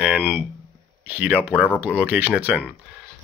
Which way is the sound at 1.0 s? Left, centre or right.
Centre.